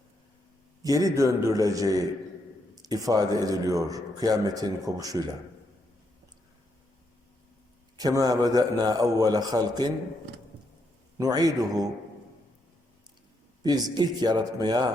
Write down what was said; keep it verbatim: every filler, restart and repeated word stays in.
Geri döndürüleceği ifade ediliyor kıyametin kopuşuyla. Kema beda'na evvele halqin nu'iduhu. Biz ilk yaratmaya.